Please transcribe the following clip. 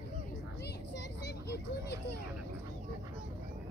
Sir, इथून इथून.